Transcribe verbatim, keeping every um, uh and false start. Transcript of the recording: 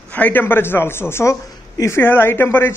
high temperature also. So if you have high temperature.